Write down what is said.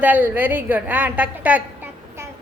Very good. டக் டக். டக்.